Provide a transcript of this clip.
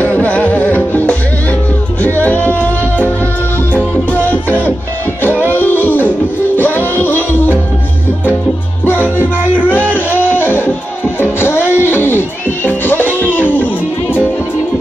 Hey, yeah, oh, oh, Berlin, are you ready? Hey, oh.